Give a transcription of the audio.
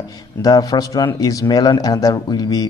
The first one is melon, another will be